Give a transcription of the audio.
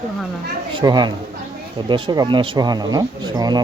সোহানা। সোহানা। তো দর্শক, আপনার সোহানা না? সোহানা।